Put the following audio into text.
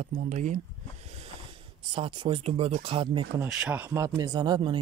Мондагим 100% ду ба ду қад мекунад, шахмат мезанад. Мана.